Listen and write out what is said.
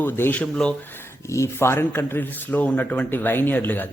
దేశంలో ఈ ఫారిన్ కంట్రీస్లో ఉన్నటువంటి వైన్యార్డ్లు కాదు.